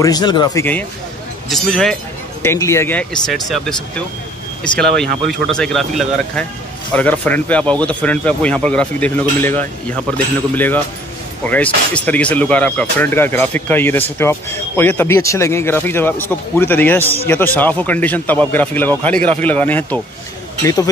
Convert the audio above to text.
Original graphic है ये, जिसमें जो है टैंक लिया गया है इस साइड से, आप देख सकते हो। इसके अलावा यहाँ पर भी छोटा सा एक ग्राफिक लगा रखा है। और अगर फ्रंट पे आप आओगे तो फ्रंट पे आपको यहाँ पर ग्राफिक देखने को मिलेगा, यहाँ पर देखने को मिलेगा। और गाइस इस तरीके से लुक आ रहा है आपका फ्रंट का ग्राफिक का, ये देख सकते हो आप। और ये तभी अच्छे लगेंगे ग्राफिक जब आप इसको पूरी तरीके से या तो साफ हो कंडीशन तब आप ग्राफिक लगाओ, खाली ग्राफिक लगाने हैं तो, नहीं तो फिर।